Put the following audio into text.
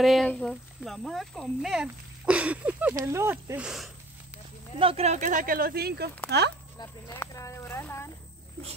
Eso. Vamos a comer elote. No creo que saque los 5. ¿Ah? La primera que la va a devorar es la Ana.